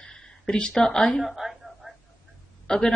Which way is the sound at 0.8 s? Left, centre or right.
Centre.